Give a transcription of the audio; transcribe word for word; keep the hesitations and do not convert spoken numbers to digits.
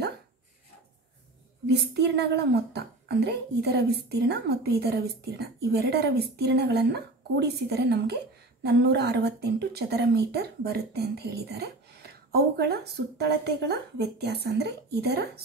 ವಿಸ್ತೀರ್ಣಗಳ ಮೊತ್ತ ಅಂದರೆ ಇದರ ವಿಸ್ತೀರ್ಣ ಮತ್ತು ಇದರ ವಿಸ್ತೀರ್ಣ, ಇವೆರಡರ ವಿಸ್ತೀರ್ಣಗಳನ್ನು ಕೂಡಿಸಿದರೆ ನಮಗೆ ನಾನ್ನೂರ ಅರವತ್ತೆಂಟು ಚದರ ಮೀಟರ್ ಬರುತ್ತೆ ಅಂತ ಹೇಳಿದ್ದಾರೆ. ಅವುಗಳ ಸುತ್ತಳತೆಗಳ ವ್ಯತ್ಯಾಸ ಅಂದರೆ ಇದರ.